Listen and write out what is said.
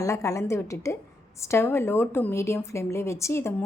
நல்லா கலந்து விட்டுட்டு ஸ்டவ்வை low to medium ஃப்ளேம்லேயே வச்சு இதை.